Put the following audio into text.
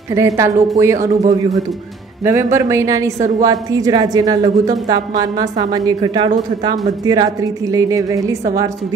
રહેતા લોકોએ અનુભવ્યું હતું. નવેમ્બર મહિનાની શરૂઆતથી જ રાજ્યના લઘુત્તમ તાપમાનમાં સામાન્ય ઘટાડો થતાં મધ્યરાત્રિથી લઈને વહેલી સવાર સુધી.